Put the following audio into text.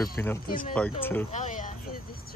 Ripping up this park too. Oh yeah, he's.